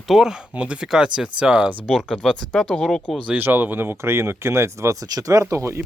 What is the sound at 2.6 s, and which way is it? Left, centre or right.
Speech, centre.